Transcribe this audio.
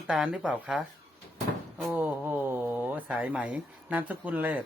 ตาลหรือเปล่าคะ โอ้โห สายไหม นามสกุลอะไรเหรอ